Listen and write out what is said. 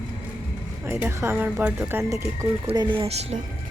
ওই দেখো আমার বর দোকান থেকে কুরকুরে নিয়ে আসলো।